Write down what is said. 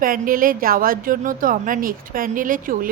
প্যান্ডেলে যাওয়ার জন্য। তো আমরা নেক্সট প্যান্ডেলে চলে।